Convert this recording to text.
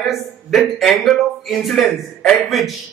That angle of incidence at which